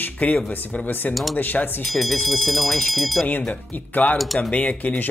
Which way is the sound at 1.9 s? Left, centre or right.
Centre.